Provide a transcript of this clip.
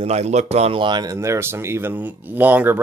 And I looked online and there are some even longer.